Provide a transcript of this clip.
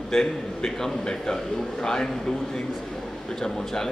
Then become better. You try and do things which are more challenging.